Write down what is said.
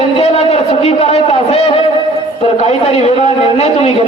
जनतेला जर सुखी करायचं असेल तर काहीतरी वेगळा निर्णय तुम्ही घेतला.